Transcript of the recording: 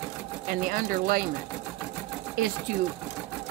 and the underlayment is to